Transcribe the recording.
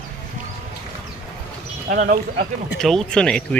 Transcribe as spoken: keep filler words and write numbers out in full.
આના નવસો આ કેટલું? ચૌદસો ને એકવીસ.